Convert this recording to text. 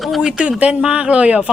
อุ้ยตื่นเต้นมากเลยอ่ะ